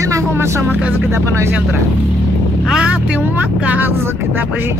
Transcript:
Nós vamos achar uma casa que dá pra nós entrar. Ah, tem uma casa que dá pra gente.